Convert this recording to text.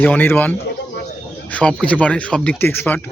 অনির্বাণ সব কিছু পারে, সব দিক থেকে এক্সপার্ট।